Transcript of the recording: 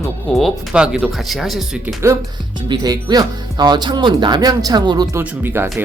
놓고 붙박이도 같이 하실 수 있게끔 준비되어 있고요. 창문 남향창으로 또 준비가 되어